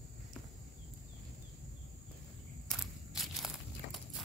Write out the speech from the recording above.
(no speech)